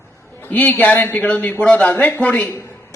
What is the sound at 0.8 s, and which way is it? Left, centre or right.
A man's voice, left.